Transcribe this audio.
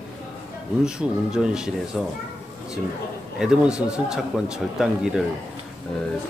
운수 운전실에서 지금 에드몬슨 승차권 절단기를.